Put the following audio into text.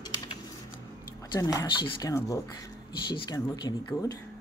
I don't know how she's going to look. Is she's going to look any good?